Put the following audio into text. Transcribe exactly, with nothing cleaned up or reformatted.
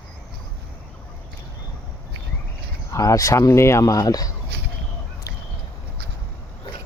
আর সামনে আমার।